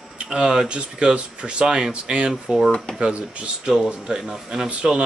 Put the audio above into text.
Just because for science and for because it just still wasn't tight enough, and I'm still